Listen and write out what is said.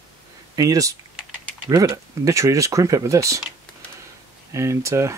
And you just rivet it, literally just crimp it with this. And